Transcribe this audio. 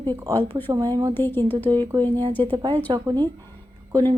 অল্প সময়ের মধ্যেই কিন্তু তৈরি করে নেওয়া যেতে পারে। যখনই কোনো